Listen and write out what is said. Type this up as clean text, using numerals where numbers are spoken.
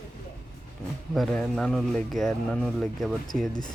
এবারে নানুর লেগে আর নানুর লেগে আবার থুয়ে দিছে।